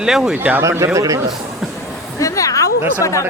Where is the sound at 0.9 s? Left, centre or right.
Right.